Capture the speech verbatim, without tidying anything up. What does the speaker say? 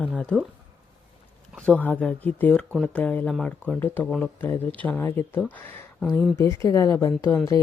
ಅದು. ಸೊ ಹಾಗಾಗಿ ದೇವ್ರ ಕುಣಿತ ಎಲ್ಲ ಮಾಡಿಕೊಂಡು ತೊಗೊಂಡೋಗ್ತಾಯಿದ್ರು, ಚೆನ್ನಾಗಿತ್ತು. ಇನ್ನು ಬೇಸಿಗೆಗಾಲ ಬಂತು ಅಂದರೆ.